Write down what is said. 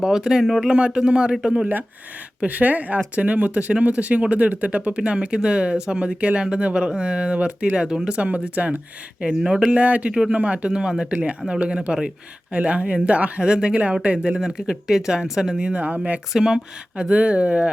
സ്വഭാവത്തിന് എന്നോടുള്ള മാറ്റമൊന്നും മാറിയിട്ടൊന്നുമില്ല. പക്ഷേ അച്ഛനും മുത്തശ്ശനും മുത്തശ്ശിയും കൊണ്ട് ഇത് എടുത്തിട്ടപ്പോൾ പിന്നെ അമ്മയ്ക്ക് ഇത് സമ്മതിക്കല്ലാണ്ട് നിവർത്തിയില്ല. അതുകൊണ്ട് സമ്മതിച്ചാണ്. എന്നോടുള്ള ആറ്റിറ്റ്യൂഡിന് മാറ്റമൊന്നും വന്നിട്ടില്ല എന്നവളിങ്ങനെ പറയും. അല്ല എന്താ അതെന്തെങ്കിലും ആവട്ടെ, എന്തായാലും നിനക്ക് കിട്ടിയ ചാൻസാണ്, നീ മാക്സിമം അത്.